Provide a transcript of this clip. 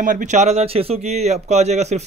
MRP 4600 की, आपको आ जाएगा सिर्फ।